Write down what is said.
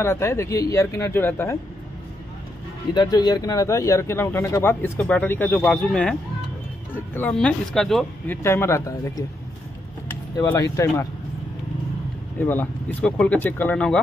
रहता है। देखिए एयर क्लीनर जो रहता है, इधर जो एयर क्लीनर रहता है, एयर क्लीनर उठाने के बाद इसको बैटरी का जो बाजू में है क्लम में इसका जो हीट टाइमर रहता है, देखिए ये वाला हीट टाइमर, ये वाला, इसको खोल के चेक कर लेना होगा।